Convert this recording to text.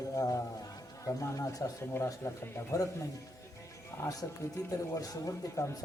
कमानाचा समोर असला खड्डा भरत नाही. असं कितीतरी वर्षभर ते काम.